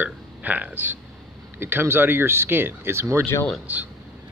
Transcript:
Has. It comes out of your skin. It's Morgellons.